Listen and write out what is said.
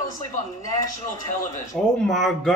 Asleep on national television. Oh my God.